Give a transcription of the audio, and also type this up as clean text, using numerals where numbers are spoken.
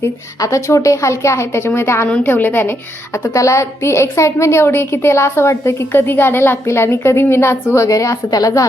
आता छोटे हलके आहेत, त्याच्यामुळे ते आणून ठेवले त्याने. आता त्याला ती एक्साइटमेंट एवढी की त्याला असं वाटतं की कधी गाणे लागतील आणि कधी मी नाचू वगैरे, असं त्याला झालं.